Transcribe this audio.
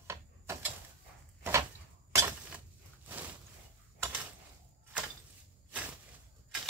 (no speech)